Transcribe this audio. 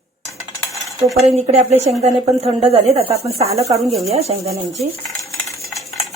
तोपर्यंत इकडे आपले शेंगदाणे पण थंड झालेत. आता आपण सालं काढून घेऊया शेंगदाण्यांची.